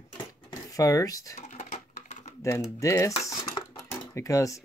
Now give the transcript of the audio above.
First, then this, because